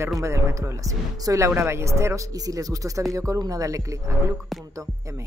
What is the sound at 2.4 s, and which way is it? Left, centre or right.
Speech, right.